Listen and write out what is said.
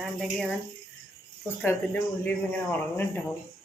അല്ലെങ്കിൽ അവൻ പുസ്തകത്തിന്റെ മുന്നിൽ ഇരുന്ന് ഇങ്ങനെ ഉറങ്ങുന്നുണ്ടാവും.